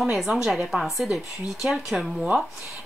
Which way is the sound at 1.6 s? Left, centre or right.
Centre.